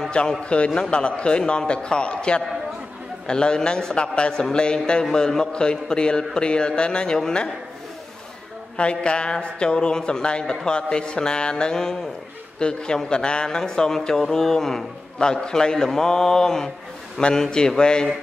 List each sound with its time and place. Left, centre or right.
0.4 s a man's voice: left
8.7 s speech: left